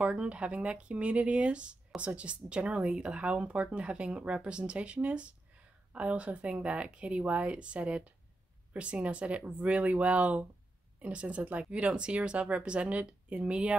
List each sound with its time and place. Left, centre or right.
0.0 s speech: centre